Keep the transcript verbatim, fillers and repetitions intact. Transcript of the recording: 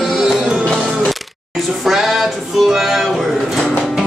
She's a fragile flower.